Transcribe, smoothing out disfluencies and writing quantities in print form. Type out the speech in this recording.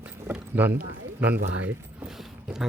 ดอนหวาย